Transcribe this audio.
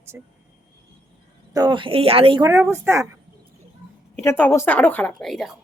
তো এই আর এই ঘরের অবস্থা, এটা তো অবস্থা আরও খারাপ। এই দেখো।